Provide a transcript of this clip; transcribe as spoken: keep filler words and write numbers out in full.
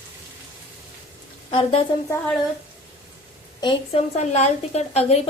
अर्धा चमचा हळद, एक चमचा लाल तिखट आगरी.